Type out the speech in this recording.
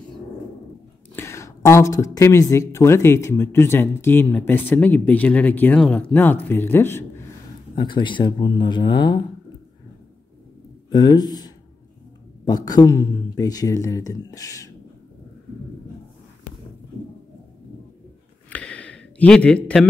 6. Temizlik, tuvalet eğitimi, düzen, giyinme, beslenme gibi becerilere genel olarak ne ad verilir? Arkadaşlar bunlara öz bakım becerileri denilir. 7. Temel